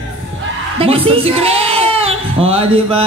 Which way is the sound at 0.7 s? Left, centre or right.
Centre.